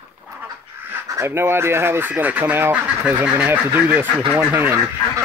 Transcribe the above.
I have no idea how this is going to come out because I'm going to have to do this with one hand.